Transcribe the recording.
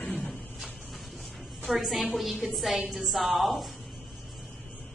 For example, you could say dissolve.